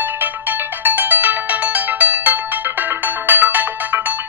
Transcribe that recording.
(no speech)